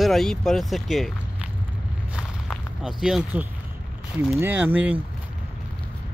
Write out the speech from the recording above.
Allí parece que hacían sus chimeneas, miren.